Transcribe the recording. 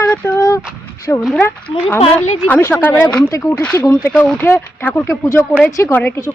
স্বাগত। সো বন্ধুরা, আমি সকালবেলা ঘুম থেকে উঠেছি, ঘুম থেকে উঠে ঠাকুরকে পুজো করেছি, ঘরের কিছু।